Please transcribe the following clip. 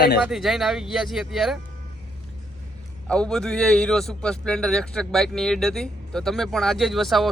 માંથી જઈને આવી ગયા છીએ અત્યારે. આવું બધું છે. હીરો સુપર સ્પ્લેન્ડર એક્સટેક બાઇકની એડ હતી, તો તમે પણ આજે જ વસાવો.